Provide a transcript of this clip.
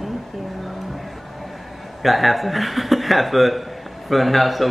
Thank you. Got half a front house.